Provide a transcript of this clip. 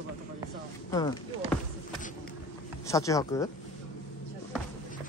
うん。車中泊。